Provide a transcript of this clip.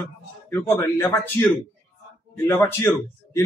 Pelo contrário, ele leva tiro. Ele leva tiro.